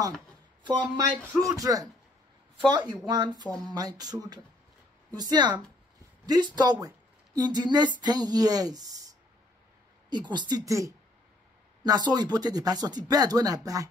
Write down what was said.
For my children. 4 in 1 for my children. You see am? This towel, in the next 10 years, e go still dey. Na so oyibo take dey buy something. Bed wey I buy.